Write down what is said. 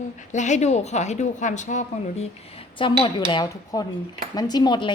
และให้ดูขอให้ดูความชอบของหนูดี จะหมดอยู่แล้วทุกคน มันจะหมด